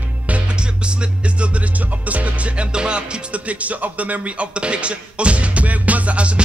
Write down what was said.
Flip a trip a slip is the literature of the scripture, and the rhyme keeps the picture of the memory of the picture. Oh shit, where was I? I should be.